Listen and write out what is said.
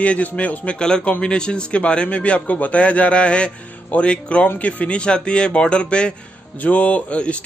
है, जिसमें उसमें कलर कॉम्बिनेशंस के बारे में भी आपको बताया जा रहा है। और एक क्रोम की फिनिश आती है बॉर्डर पे, जो।